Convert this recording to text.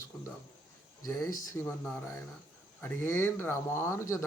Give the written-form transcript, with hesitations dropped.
చేసుకుందాం. జై శ్రీమన్నారాయణ. అడిగేన్ రామానుజ.